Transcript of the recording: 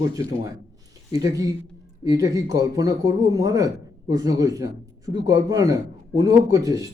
করছে তোমায়। এটা কি কল্পনা করবো মহারাজ? প্রশ্ন করেছিলাম। শুধু কল্পনা না, অনুভব করতে।